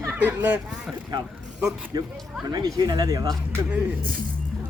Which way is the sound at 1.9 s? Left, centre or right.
Right.